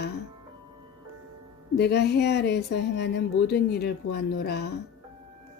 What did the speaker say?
내가 해 아래에서 행하는 모든 일을 보았노라.